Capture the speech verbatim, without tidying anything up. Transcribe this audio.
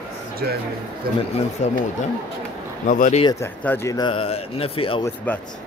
جاي من من, من ثمود. ها؟ نظرية تحتاج إلى نفي أو إثبات.